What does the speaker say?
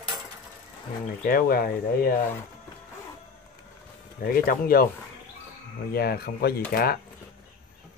Ngăn này kéo ra để cái trống vô. Bây giờ không có gì cả.